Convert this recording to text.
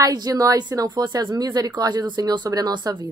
Ai de nós se não fosse as misericórdias do Senhor sobre a nossa vida.